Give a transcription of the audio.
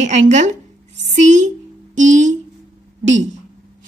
Angle CED.